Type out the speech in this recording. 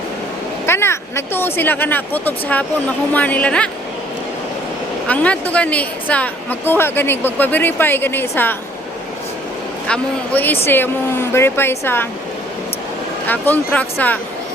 Kana nagtuo sila kana kutob sa hapon mahuman nila na. Ang ngadto gani sa magkuha gani, magpa-verify gani sa among OEC, among verify sa contract sa.